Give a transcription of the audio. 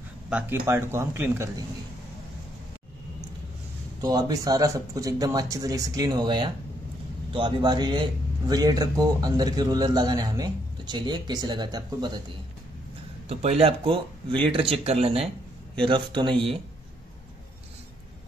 बाकी पार्ट को हम क्लीन कर देंगे। तो अभी सारा सब कुछ एकदम अच्छे तरीके से क्लीन हो गया। तो अभी बारी है वेरिएटर को अंदर के रोलर लगाना है हमें। तो चलिए कैसे लगाते हैं आपको बताते हैं। तो पहले आपको वेरिएटर चेक कर लेना है, ये रफ तो नहीं है।